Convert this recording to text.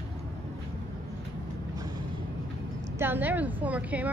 Down there is a former Kmart.